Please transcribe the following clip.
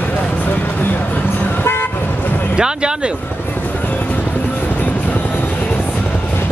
जान जान दो।